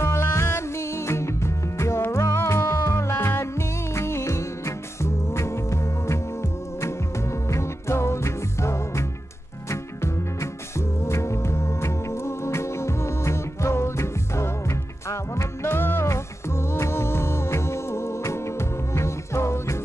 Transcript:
All I need, you're all I need. Who told you so? Who told you so? I wanna know who told you.